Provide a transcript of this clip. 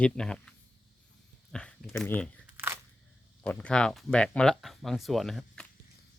ทิตย์นะครับ อ่ะนี่ก็มี ขนข้าวแบกมาละบางส่วนนะครับ